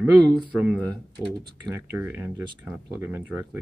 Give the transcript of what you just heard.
Remove from the old connector and just kind of plug them in directly.